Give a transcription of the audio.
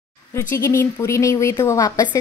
रुचि की नींद पूरी नहीं हुई तो वो वापस से।